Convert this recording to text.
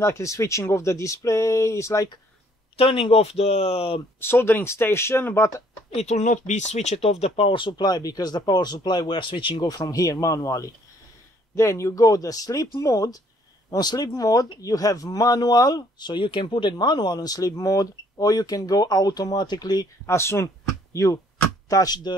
Like switching off the display, it's like turning off the soldering station, but it will not be switched off the power supply because the power supply we are switching off from here manually. Then you go the sleep mode. On sleep mode you have manual, so you can put it manual on sleep mode, or you can go automatically as soon you touch.